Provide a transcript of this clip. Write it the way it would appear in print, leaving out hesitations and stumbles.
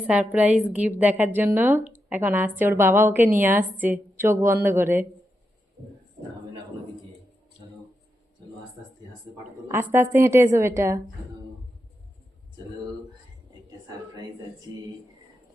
Surprise gift দেখার জন্য এখন আসছে, ওর বাবা ওকে নিয়ে আসছে চোখ বন্ধ করে। হবে না কোনো দিকে। চলো চলো, আস্তে আস্তে আস্তে পাটা তোলো। আস্তে আস্তে হেঁটে এসো বেটা। চলো চলো, একটা সারপ্রাইজ আছে।